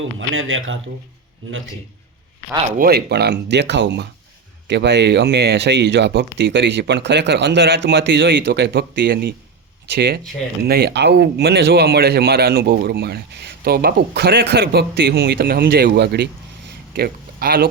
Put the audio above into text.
મને દેખાતું નથી. હા, હોય, પણ આમ દેખાવમાં કે ભાઈ અમે સહી જો આ ભક્તિ કરી છે, પણ ખરેખર અંદર આત્માથી જોઈ તો કઈ ભક્તિ એની છે નહીં. આવું મને જોવા મળે છે મારા અનુભવ પ્રમાણે. તો બાપુ, ખરેખર ભક્તિ હું એ તમે સમજાવ્યું આગળ કે આ લોકો.